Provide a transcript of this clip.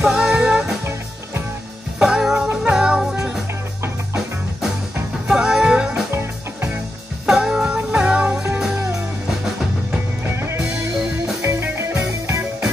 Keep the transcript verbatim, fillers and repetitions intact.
Fire, fire on the mountain. Fire, fire on the mountain.